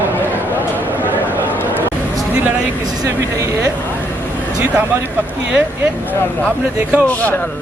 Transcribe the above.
सीधी लड़ाई किसी से भी नहीं है, जीत हमारी पक्की है। ये आपने देखा होगा।